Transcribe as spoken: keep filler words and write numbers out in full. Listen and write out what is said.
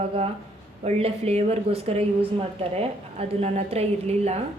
ಒಳ್ಳೆ ಫ್ಲೇವರ್ಗೋಸ್ಕರ ಯೂಸ್ ಮಾಡ್ತಾರೆ. ಅದು ನನ್ನ ಹತ್ರ ಇರಲಿಲ್ಲ.